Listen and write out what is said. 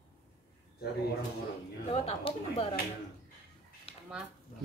Cari Orang-orangnya. Lewat apa penyebarannya? Sama.